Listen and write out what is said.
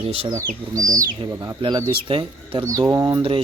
रेषा दाखव पूर्ण दोन. हे बघा, आपल्याला दिसतंय. तर दोन रेषा.